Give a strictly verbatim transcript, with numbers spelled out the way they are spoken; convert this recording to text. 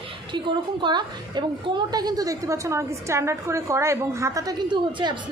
ঠিক ওরকম করা। এবং কোমরটা কিন্তু দেখতে পাচ্ছেন অনেক স্ট্যান্ডার্ড করে করা এবং হাতাটা কিন্তু হচ্ছে।